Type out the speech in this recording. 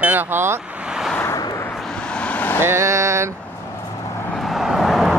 And a honk. And